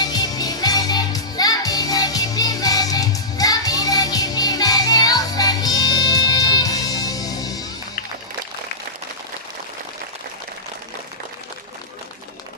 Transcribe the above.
При мене, завинаги при мене, завинаги при мене остани.